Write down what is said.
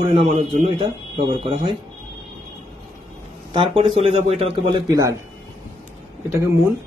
উপরে নামানোর জন্য এটা ব্যবহার করা হয়। তারপরে চলে যাব, এটাকে বলে পিলার, এটাকে মূল।